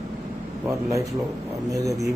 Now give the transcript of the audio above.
వారి లైఫ్లో మేజర్.